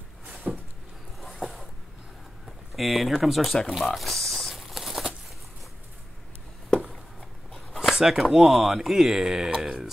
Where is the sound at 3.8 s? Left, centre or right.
Centre.